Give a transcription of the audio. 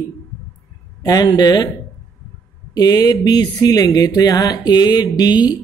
and ABC लेंगे तो यहाँ AD।